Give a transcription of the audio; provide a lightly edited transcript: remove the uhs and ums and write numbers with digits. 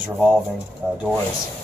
Revolving doors.